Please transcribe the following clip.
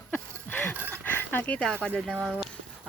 Nakita ako doon na.